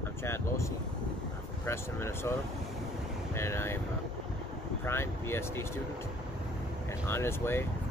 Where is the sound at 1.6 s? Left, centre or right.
Centre.